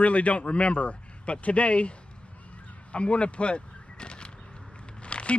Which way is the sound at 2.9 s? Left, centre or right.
Left.